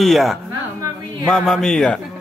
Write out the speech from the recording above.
Mamma mia. Mamma mia.